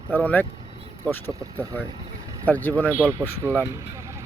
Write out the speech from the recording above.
তার অনেক কষ্ট করতে হয়। তার জীবনের গল্প শুনলাম।